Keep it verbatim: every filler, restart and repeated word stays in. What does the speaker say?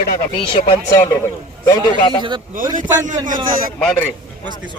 टाका तीनशे पंचावन्न रुपये. जाऊन देऊ का आता? मांढरे. पस्तीस.